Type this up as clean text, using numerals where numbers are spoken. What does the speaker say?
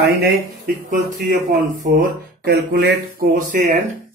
Sin A equal 3/4, calculate cos A and